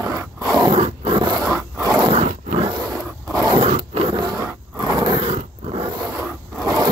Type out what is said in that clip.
(no speech)